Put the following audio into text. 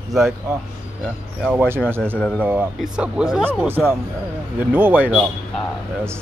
It's like, oh, yeah, why she said that it happen. It's supposed to happen. It's supposed to happen. Yeah. You know why it happened. Yes.